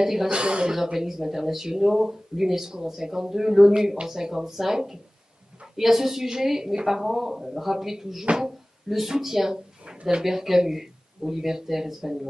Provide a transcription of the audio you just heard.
L'intégration dans les organismes internationaux, l'UNESCO en 52, l'ONU en 55. Et à ce sujet, mes parents rappelaient toujours le soutien d'Albert Camus aux libertaires espagnols.